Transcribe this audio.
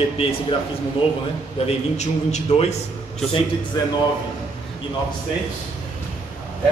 Esse grafismo novo, né? Já vem 21, 22, 119 e 900.